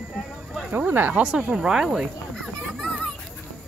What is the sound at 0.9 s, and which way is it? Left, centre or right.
Speech, right.